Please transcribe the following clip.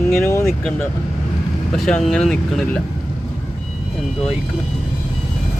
എങ്ങനെയോ നിൽക്കണ്ട, പക്ഷെ അങ്ങനെ നിൽക്കണില്ല. എന്തോ ആയിക്കണ്.